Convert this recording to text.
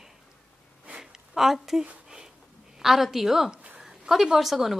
आरती। आरती हो। कति वर्षको हुनुभयो?